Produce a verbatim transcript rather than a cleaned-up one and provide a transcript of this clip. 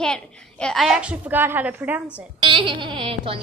Can't, I actually forgot how to pronounce it.